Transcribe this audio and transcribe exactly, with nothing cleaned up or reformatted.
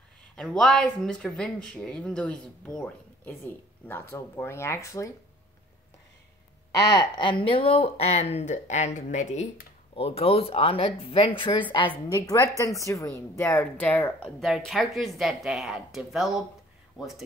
And why is Mister Vinch here, even though he's boring? Is he not so boring, actually? Uh, and Milo and, and Medi goes on adventures as Negret and Serene. Their, their, their characters that they had developed was to